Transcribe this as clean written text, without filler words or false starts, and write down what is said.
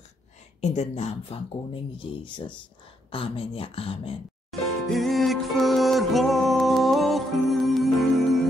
In de naam van Koning Jezus. Amen, ja, amen. Ik verhoog u.